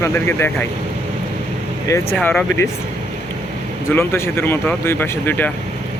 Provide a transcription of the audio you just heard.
আপনাদেরকে দেখাই। এই হচ্ছে হাওড়া ব্রিজ, ঝুলন্ত সেতুর মতো, দুই পাশে দুইটা।